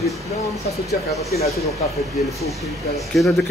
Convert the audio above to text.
لا ما خاصو حتى خير، كاين عاوتاني وقافات ديال الفوق، كاين كذا. كاين هذاك.